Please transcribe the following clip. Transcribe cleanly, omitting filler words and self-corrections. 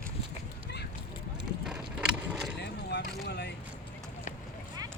แล้วเมื่อวานไม่รู้อะไร